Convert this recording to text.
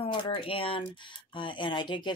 Order in, and I did get